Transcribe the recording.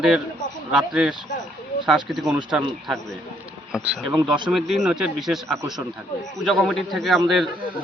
রাত্রে সাংস্কৃতিক অনুষ্ঠান থাকবে। আচ্ছা। এবং দশমীর দিন হচ্ছে বিশেষ আকর্ষণ থাকবে। পূজা কমিটির থেকে আমাদের।